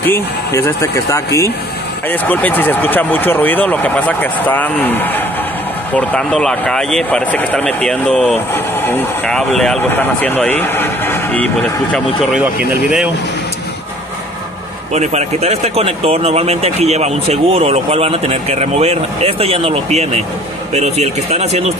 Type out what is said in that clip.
Aquí es este que está aquí. Ay, disculpen si se escucha mucho ruido, lo que pasa que están cortando la calle, parece que están metiendo un cable, algo están haciendo ahí, y pues escucha mucho ruido aquí en el video. Bueno, y para quitar este conector, normalmente aquí lleva un seguro, lo cual van a tener que remover. Este ya no lo tiene, pero si el que están haciendo